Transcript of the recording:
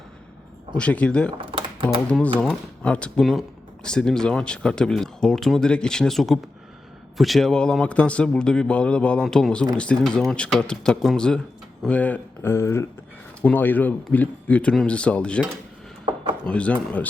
Bu şekilde bağladığımız zaman artık bunu istediğimiz zaman çıkartabiliriz. Hortumu direkt içine sokup fırçaya bağlamaktansa burada bir bağla bağlantı olması bunu istediğimiz zaman çıkartıp takmamızı ve bunu ayırabilip götürmemizi sağlayacak. O yüzden böyle.